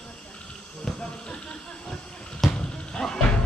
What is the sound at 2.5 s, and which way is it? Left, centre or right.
Music, left.